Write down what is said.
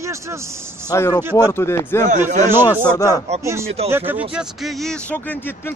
Aeroportul, de exemplu, Fenosa, da. Acum Ia că vedeți că ei s-au gândit.